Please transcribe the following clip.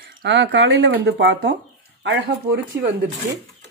காலையில் வந்து பார்த்தோம், அழகாக பொரிச்சு வந்துருச்சு.